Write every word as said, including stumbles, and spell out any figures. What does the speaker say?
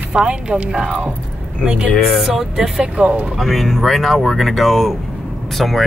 Find them now. Like, Yeah. it's so difficult. I mean, right now we're gonna go somewhere.